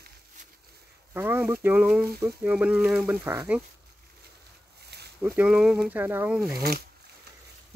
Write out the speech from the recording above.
Đó, bước vô luôn, bước vô bên phải. Bước vô luôn, không sao đâu nè.